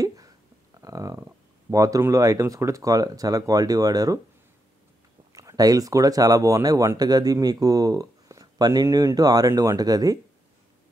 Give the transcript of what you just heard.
బాత్రూంలో ఐటమ్స్ కూడా చాలా క్వాలిటీ వాడారు. టైల్స్ కూడా చాలా బాగున్నాయి. వంటగది మీకు 12 x 6 వంటగది.